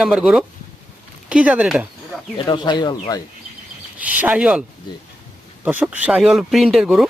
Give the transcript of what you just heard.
Number গরু কি জাতের এটা? এটা শাহিওয়াল ভাই। শাহিওয়াল। জি। দর্শক, শাহিওয়াল প্রিন্টের গরু।